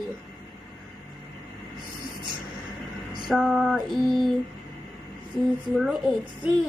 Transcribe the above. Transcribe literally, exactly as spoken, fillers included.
ซออี ซีซีไม้เอกซี่